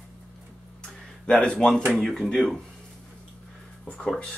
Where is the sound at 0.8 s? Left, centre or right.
Centre.